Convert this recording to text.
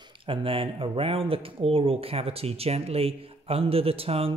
And then around the oral cavity gently, under the tongue.